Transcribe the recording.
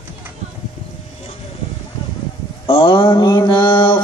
Amina.